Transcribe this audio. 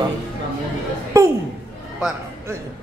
¡Pum! Para.